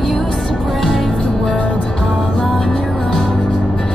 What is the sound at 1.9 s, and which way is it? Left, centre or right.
Music, left.